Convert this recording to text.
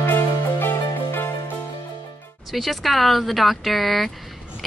So we just got out of the doctor.